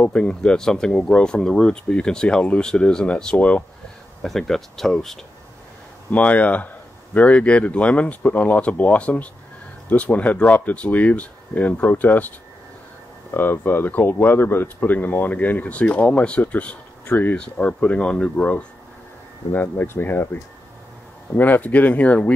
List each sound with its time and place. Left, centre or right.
0.0 s speech: centre
4.2 s speech: centre
6.1 s speech: left
13.3 s speech: left
19.5 s speech: left
21.4 s speech: left